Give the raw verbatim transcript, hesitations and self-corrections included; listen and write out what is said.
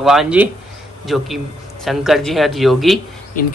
भगवान जी जो कि शंकर जी हैं योगी, इन।